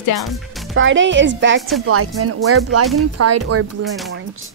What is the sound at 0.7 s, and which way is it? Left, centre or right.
A woman's voice, right.